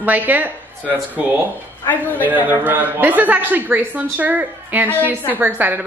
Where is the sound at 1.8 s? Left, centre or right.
Left.